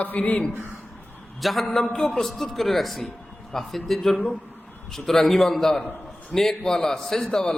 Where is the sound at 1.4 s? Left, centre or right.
Centre.